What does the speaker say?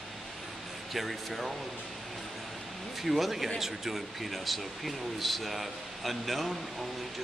Gary Farrell and a few other guys were doing Pinot. So Pinot was unknown, only just.